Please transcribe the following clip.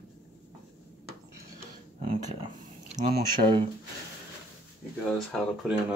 Okay, I'm gonna show you guys how to put in